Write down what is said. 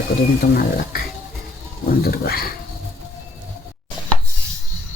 করি তোমার লাখ বন্ধুর বার।